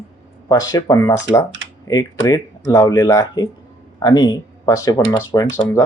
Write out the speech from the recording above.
550ला एक ट्रेड लावलेला आहे आणि 550 पॉईंट समजा.